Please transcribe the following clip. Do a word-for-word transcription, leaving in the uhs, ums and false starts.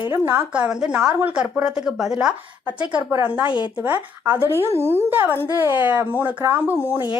நான் க வந்து நார்மல் கற்பூரத்துக்கு பதிலாக பச்சை கற்பூரம் தான் ஏற்றுவேன். அதுலேயும் இந்த வந்து மூணு கிராம்பு மூணு.